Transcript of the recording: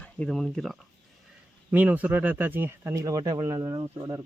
இது முடிஞ்சிடும். மீன் உசுரோட எடுத்தாச்சுங்க. தண்ணிக்குள்ள போட்டால் எவ்வளோ நாள் வேணாலும் உசுரோட இருக்கும்.